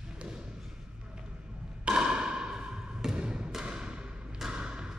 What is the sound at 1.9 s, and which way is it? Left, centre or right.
Thump, right.